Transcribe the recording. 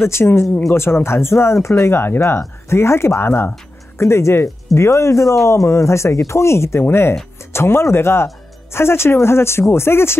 치는 것처럼 단순한 플레이가 아니라 되게 할 게 많아. 근데 이제 리얼 드럼은 사실상 이게 통이 있기 때문에 정말로 내가 살살 치려면 살살 치고 세게.